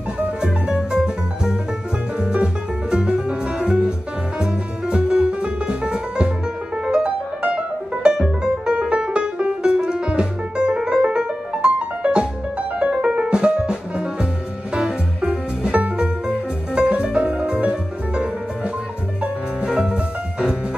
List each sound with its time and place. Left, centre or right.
0.4 s music: centre